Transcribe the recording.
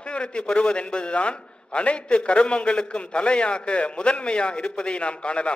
அபிவிருத்தி பெறுவது என்பதுதான் அனைத்து கருமங்களுக்கும் தலையாக முதன்மையாக இருப்பதை நாம் காணலாம்.